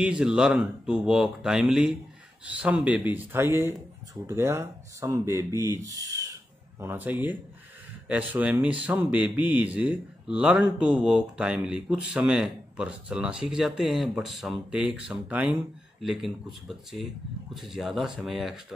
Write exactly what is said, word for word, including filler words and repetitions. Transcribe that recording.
Learn to walk timely. Some babies था, ये छूट गया, सम बेबीज होना चाहिए, S O M E. Some babies learn to walk timely, कुछ समय पर चलना सीख जाते हैं। But some take some time, लेकिन कुछ बच्चे कुछ ज़्यादा समय या एक्स्ट्रा।